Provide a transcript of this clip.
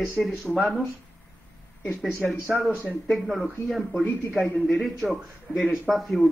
Seres humanos especializados en tecnología, en política y en derecho del espacio.